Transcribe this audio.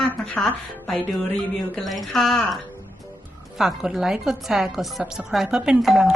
ๆนะคะ ไปดูรีวิวกันเลยค่ะ ฝากกดไลค์ กดแชร์ กด Subscribe เพื่อเป็นกำลัง